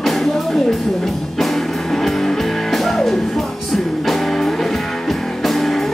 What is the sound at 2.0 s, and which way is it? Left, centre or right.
Music, centre.